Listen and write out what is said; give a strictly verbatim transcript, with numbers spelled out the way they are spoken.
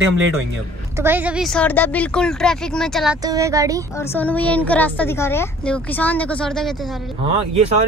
हम लेट होंगे अब। तो गाइस अभी सरदा बिल्कुल ट्रैफिक में चलाते हुए गाड़ी, और सोनू भैया इनको रास्ता दिखा रहे हैं। देखो किसान, देखो सरदा कहते सारे। हाँ ये सारे।